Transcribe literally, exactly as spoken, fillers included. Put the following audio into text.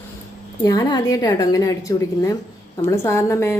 ഞാൻ ആദ്യമായിട്ടാട്ടോ അങ്ങനെ അടിച്ചു കുടിക്കുന്നത്. നമ്മൾ സാധാരണ.